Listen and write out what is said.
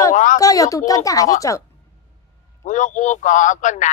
Koj yog tus coj ncaj tib tsawm. Kuv yuav ua kom koj nam.